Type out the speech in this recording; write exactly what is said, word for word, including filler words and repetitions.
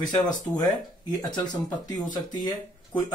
विषय वस्तु है, ये अचल संपत्ति हो सकती है, कोई।